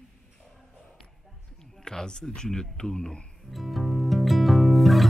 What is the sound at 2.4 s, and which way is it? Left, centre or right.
Speech, centre.